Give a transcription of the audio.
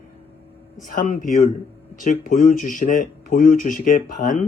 3 비율, 즉 보유 주식의 반.